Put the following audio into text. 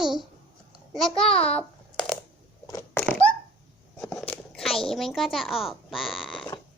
แล้วก็ ปุ๊บ ไข่มันก็จะออกมา